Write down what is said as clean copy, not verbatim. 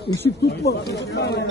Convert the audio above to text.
Işık tutma.